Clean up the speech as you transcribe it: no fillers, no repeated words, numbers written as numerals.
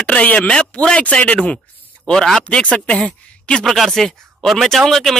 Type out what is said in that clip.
रही है। मैं पूरा एक्साइटेड हूँ और आप देख सकते हैं किस प्रकार से। और मैं चाहूंगा कि मैं